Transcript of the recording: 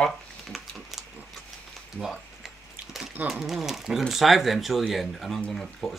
Right. We're going to save them till the end, and I'm going to put a